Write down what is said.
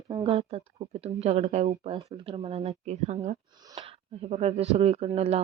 पण गळतात खूप. तुमच्याकडे काय उपाय असेल तर मला नक्की सांगा. अशा प्रकारचे सगळीकडनं लावून.